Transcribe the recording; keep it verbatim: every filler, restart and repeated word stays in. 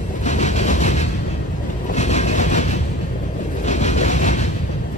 (no speech)